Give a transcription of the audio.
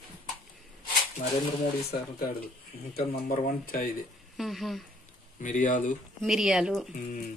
Narendra Modi sir కాదు, ఇంకా number 1 చాయ్ ఇది. మిరియాలు. మిరియాలు.